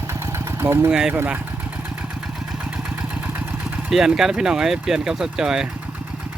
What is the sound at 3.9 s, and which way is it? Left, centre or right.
Speech, centre.